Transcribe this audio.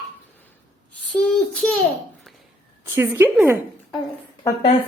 Şiki. Çizgi mi? Evet. Bak ben.